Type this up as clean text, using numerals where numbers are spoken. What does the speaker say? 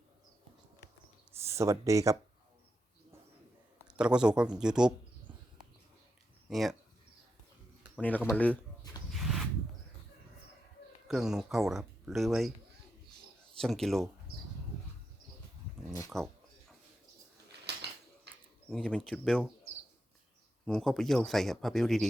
สวัสดีครับ ต้อนรับเข้าสู่ช่อง YouTube เนี่ย วันนี้เราก็มารื้อ เครื่องหนูเข้านะครับรื้อไว้ ชั่งกิโล หนูเข้า นี่จะเป็นจุดเบล หนูเข้าไปเยี่ยวใส่ครับผ้าเบลดีๆ